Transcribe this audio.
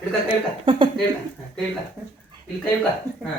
ಹಿಡ್ಕ, ಕೈ ಹಿಡ್ಕ, ಕೈ ಹಿಡ್ಕ, ಕೈ ಹಿಡ್ಕ, ಇಲ್ಲಿ ಕೈ ಹಿಡ್ಕ. ಹಾಂ.